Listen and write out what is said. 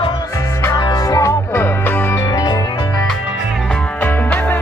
Swampers.